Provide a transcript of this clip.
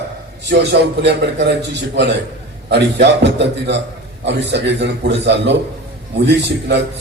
शिवशाहू फुले आंबेडकरांची शिकवण आहे आणि ह्या पद्धतीनं आम्ही सगळेजण पुढे चाललो. मुली शिकण्यात.